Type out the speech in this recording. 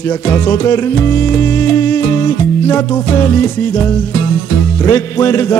Si acaso termina tu felicidad, recuerda.